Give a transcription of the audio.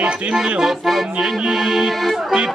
Ty mě ho promění, ty.